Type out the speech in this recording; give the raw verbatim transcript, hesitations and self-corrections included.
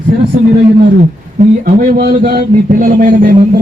శిరస్సు మీరై ఉన్నారు. ఈ అవయవాలుగా మీ పిల్లలమైన మేమందరం.